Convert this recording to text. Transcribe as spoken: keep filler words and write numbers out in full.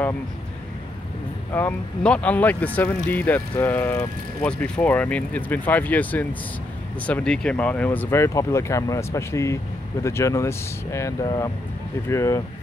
Um, um, not unlike the seven D that uh, was before. I mean, it's been five years since the seven D came out, and it was a very popular camera, especially with the journalists. And uh, if you're